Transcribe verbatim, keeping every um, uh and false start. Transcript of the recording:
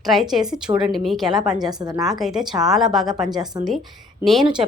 Try చేసి చూడండి మీకు ఎలా పనిచేస్తుందో. నాకైతే చాలా బాగా పనిచేస్తుంది. నేను.